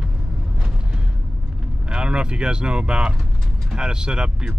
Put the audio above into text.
I don't know if you guys know about how to set up your